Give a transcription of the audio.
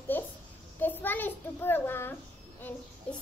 This one is super long and it's